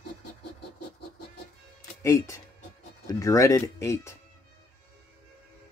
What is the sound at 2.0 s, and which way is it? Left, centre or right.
Speech, centre.